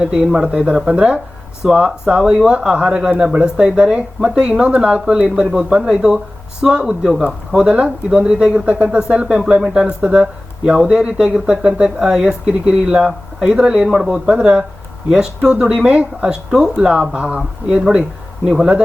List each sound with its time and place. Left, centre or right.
0.0 s speech: centre